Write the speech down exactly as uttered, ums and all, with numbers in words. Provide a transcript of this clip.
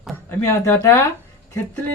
আমি আদাটা থেতলে।